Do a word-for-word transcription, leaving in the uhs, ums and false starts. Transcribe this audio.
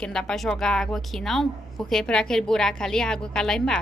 Porque não dá pra jogar água aqui não, porque pra aquele buraco ali a água cai lá embaixo.